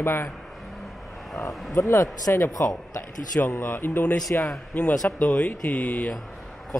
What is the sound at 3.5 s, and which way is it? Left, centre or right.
Speech, left.